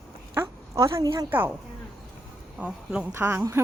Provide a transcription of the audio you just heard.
เอ้าอ๋อทางนี้ทางเก่า อ๋อหลงทาง